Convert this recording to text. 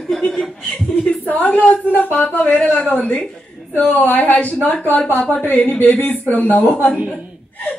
ఈ సాంగ్ లో వస్తున్న పాప వేరేలాగా ఉంది. So I should not call పాప to any babies from now on.